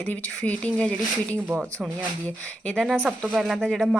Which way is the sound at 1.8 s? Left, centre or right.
Centre.